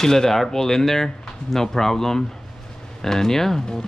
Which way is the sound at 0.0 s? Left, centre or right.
Centre.